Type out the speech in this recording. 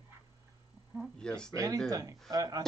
Yes, they do. Anything. I